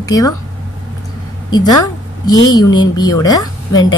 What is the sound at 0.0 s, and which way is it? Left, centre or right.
Speech, centre.